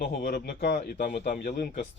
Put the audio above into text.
Одного виробника, і там, і там ялинка.